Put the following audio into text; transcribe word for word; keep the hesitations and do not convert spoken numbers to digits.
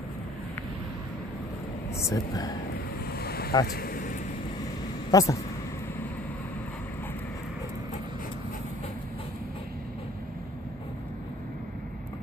Super. Chodź. Postaw.